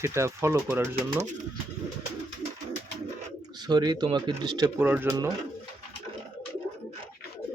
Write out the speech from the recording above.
সেটা ফলো করার জন্য। সরি তোমাকে ডিস্টার্ব করার জন্য।